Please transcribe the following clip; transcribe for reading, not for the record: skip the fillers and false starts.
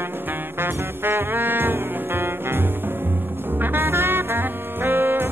(no speech)